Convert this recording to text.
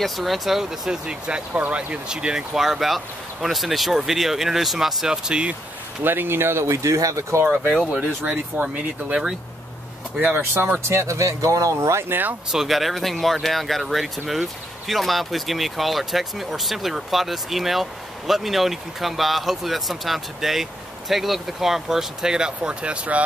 Sorento. This is the exact car right here that you did inquire about. I want to send a short video introducing myself to you, letting you know that we do have the car available. It is ready for immediate delivery. We have our summer tent event going on right now, so we've got everything marked down, got it ready to move. If you don't mind, please give me a call or text me, or simply reply to this email. Let me know when you can come by. Hopefully that's sometime today. Take a look at the car in person, take it out for a test drive.